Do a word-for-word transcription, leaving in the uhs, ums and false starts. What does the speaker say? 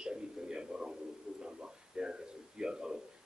Segíteni a barangoló programba jelentkező fiatalok.